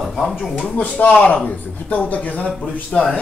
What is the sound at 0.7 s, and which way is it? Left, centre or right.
Speech, left.